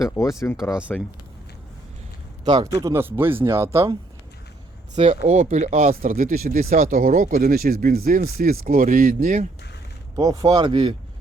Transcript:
Ось він, красень. Так, тут у нас близнята. Це Opel Astra 2010 року, 1.6 бензин, всі скло рідні. По фарбі.